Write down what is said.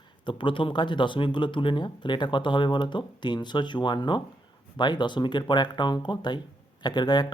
তো প্রথম কাজ দশমিকগুলো তুলে নেওয়া। তাহলে এটা কত হবে বলো তো? 354 বাই দশমিকের পর একটা অঙ্ক, তাই একের গায়ে একটা।